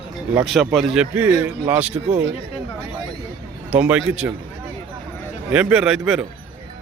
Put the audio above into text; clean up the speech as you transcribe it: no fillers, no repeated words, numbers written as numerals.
1,10,000 చెప్పి లాస్ట్కు 90కి ఇచ్చిండ్రు. ఏం పేరు రైతు పేరు?